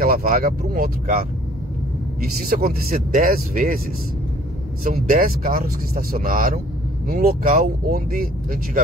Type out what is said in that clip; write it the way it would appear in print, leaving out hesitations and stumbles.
Aquela vaga para um outro carro. E se isso acontecer 10 vezes, são 10 carros que estacionaram num local onde antigamente